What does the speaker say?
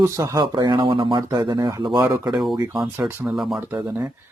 ಸಹ ಪ್ರಯಾಣವನ್ನ ಮಾಡ್ತಾ ಇದ್ದಾನೆ. ಹಲವಾರು ಕಡೆ ಹೋಗಿ ಕಾನ್ಸರ್ಟ್ಸ್ ನೆಲ್ಲ ಮಾಡ್ತಾ ಇದ್ದಾನೆ.